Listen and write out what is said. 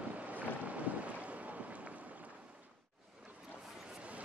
(no speech)